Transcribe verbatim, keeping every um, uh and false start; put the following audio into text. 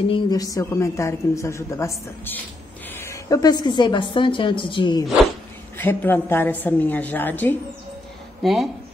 Sininho, deixe seu comentário que nos ajuda bastante. Eu pesquisei bastante antes de replantar essa minha jade, né?